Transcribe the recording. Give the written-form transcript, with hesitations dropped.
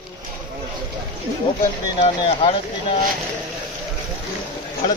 29ના અને 37ના.